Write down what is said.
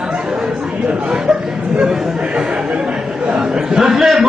जसले।